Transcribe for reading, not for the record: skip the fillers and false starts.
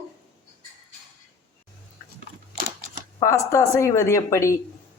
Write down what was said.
Pasta செய்வது எப்படி?